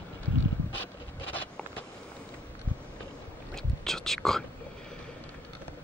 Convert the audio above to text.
めっちゃ近い。